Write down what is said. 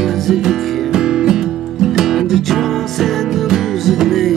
As it became, and the draws and the losing.